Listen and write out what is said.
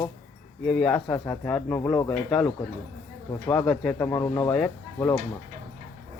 એવી આશા સાથે આજનો વ્લોગ ચાલુ કરીએ. તો સ્વાગત છે તમારું નવા એક વ્લોગમાં.